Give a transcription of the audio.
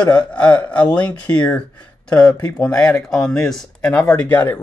Put a link here to People in the Attic on this, and I've already got it.